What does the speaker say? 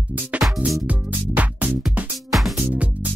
(no speech)